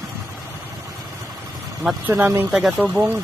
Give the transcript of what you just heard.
Macho naming taga-tubong.